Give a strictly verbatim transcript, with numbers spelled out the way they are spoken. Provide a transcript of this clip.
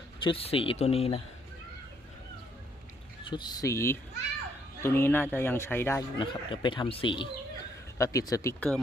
ชุดสีตัวนี้นะ ชุดสี ตัวนี้น่าจะยังใช้ได้อยู่นะครับ เดี๋ยวไปทำสี แล้วติดสติกเกอร์